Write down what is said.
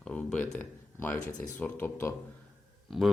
вбити, маючи цей сорт. Тобто ми